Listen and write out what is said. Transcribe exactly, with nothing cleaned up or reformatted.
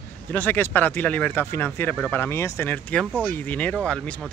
Yo no sé qué es para ti la libertad financiera, pero para mí es tener tiempo y dinero al mismo tiempo.